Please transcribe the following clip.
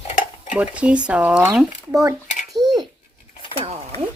บทที่สอง บทที่สอง